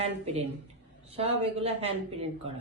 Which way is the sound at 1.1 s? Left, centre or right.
Centre.